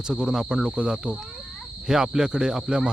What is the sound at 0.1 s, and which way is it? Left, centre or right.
Speech, centre.